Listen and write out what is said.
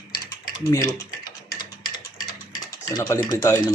Milk. So nakalibre tayo ng